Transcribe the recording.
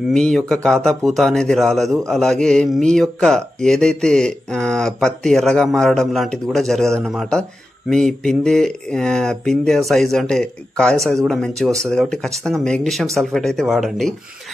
మీ యొక్క ఖాతా పూత అనేది రాలదు. అలాగే మీ యొక్క ఏదైతే పత్తి ఎర్రగా మారడం లాంటిది కూడా జరగదన్నమాట. మీ పిందె సైజు అంటే కాయ సైజు కూడా మంచిగా వస్తుంది. కాబట్టి ఖచ్చితంగా మెగ్నీషియం సల్ఫేట్ అయితే వాడండి.